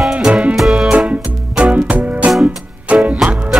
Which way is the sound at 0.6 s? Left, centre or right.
Centre.